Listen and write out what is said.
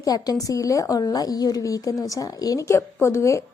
ക്യാപ്റ്റൻസിയിൽ ഉള്ള ഈ ഒരു വീക്ക് എന്ന് വെച്ചാൽ എനിക്ക് പൊതുവെ